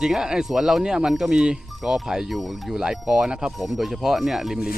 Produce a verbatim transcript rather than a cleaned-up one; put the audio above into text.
จริงๆแล้วในสวนเราเนี่ยมันก็มีกอไผ่อยู่อยู่หลายกอนะครับผมโดยเฉพาะเนี่ยริมริม